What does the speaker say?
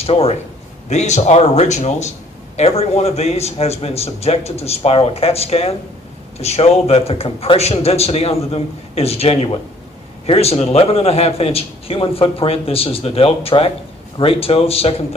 Story. These are originals. Every one of these has been subjected to spiral CAT scan to show that the compression density under them is genuine. Here's an 11.5 inch human footprint. This is the Delk tract, great toe, second.